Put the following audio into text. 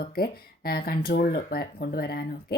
ഒക്കെ കൺട്രോളിൽ കൊണ്ടുവരാനും ഒക്കെ.